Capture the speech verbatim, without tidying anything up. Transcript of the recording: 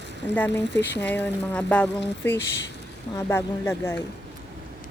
Ang daming fish ngayon, mga bagong fish, mga bagong lagay.